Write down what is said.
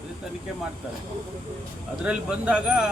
ತನಿಖೆ ಮಾಡ್ತಾರೆ. ಅದರಲ್ಲಿ ಬಂದಾಗ.